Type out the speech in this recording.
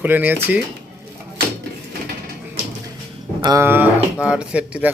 খুলে নিয়েছি। আপনার সেটটি।